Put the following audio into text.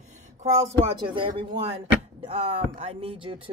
Cross watchers, everyone, I need you to.